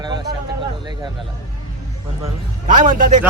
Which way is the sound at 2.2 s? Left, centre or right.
Right.